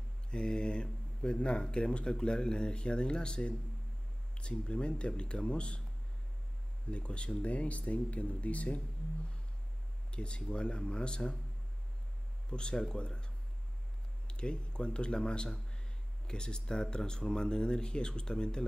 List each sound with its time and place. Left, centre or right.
0.3 s speech: left
6.9 s speech: left
12.4 s speech: left